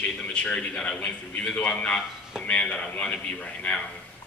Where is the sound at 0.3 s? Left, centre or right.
Left.